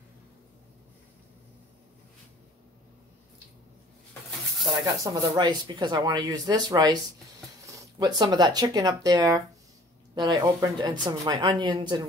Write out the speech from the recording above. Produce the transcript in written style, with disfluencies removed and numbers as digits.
But I got some of the rice because I want to use this rice with some of that chicken up there that I opened and some of my onions and